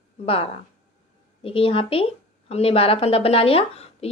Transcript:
12। देखिए यहाँ पे हमने 12 फंदा बना लिया। तो।